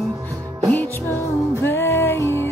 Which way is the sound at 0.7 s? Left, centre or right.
Left.